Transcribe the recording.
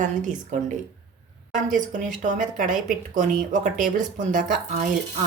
తీసుకోండి. ఆన్ చేసుకుని స్టవ్ మీద కడాయి పెట్టుకొని 1 టేబుల్ స్పూన్ దాకా ఆయిల్.